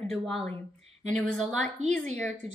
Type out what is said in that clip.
Diwali. And it was a lot easier to